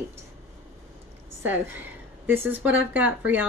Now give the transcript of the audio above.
So this is what I've got for y'all.